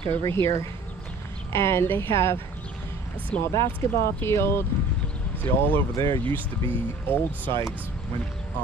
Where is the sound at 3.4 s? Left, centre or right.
Left.